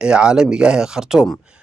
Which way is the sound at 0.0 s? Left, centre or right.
Centre.